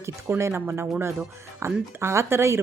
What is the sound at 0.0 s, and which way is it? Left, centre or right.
Speech, right.